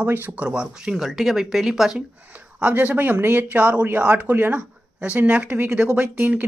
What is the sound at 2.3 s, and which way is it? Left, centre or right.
Speech, right.